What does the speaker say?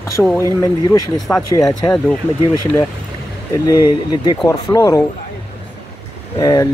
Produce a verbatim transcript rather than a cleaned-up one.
ما نديروش les statuettes هذوك، ما نديروش les les décors floraux.